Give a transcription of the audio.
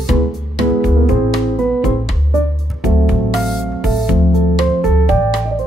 (no speech)